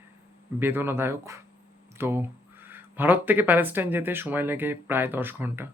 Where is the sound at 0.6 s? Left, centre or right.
Centre.